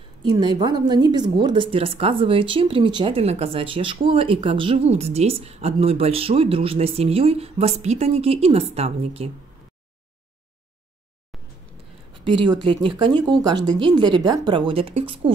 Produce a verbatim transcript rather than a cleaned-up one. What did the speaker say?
Инна Ивановна не без гордости рассказывает, чем примечательна казачья школа и как живут здесь одной большой дружной семьей воспитанники и наставники. В период летних каникул каждый день для ребят проводят экскурсии.